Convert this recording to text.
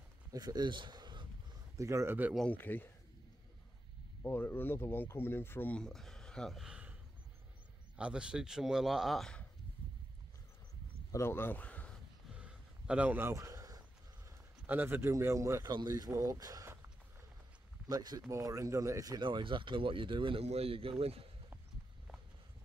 If it is, they got it a bit wonky. Or it were another one coming in from Hathersage, somewhere like that. I don't know. I don't know. I never do my own work on these walks. Makes it boring, doesn't it, if you know exactly what you're doing and where you're going.